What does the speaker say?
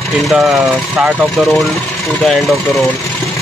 till the start of the roll to the end of the roll.